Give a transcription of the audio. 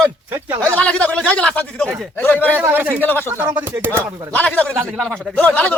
এই যে লালা সিধা করে এই যে লাস্ট দিছি দেখো। এই যে সিঙ্গেল 500। লালা সিধা করে দিছি। লালা 500। ধরো, লালা।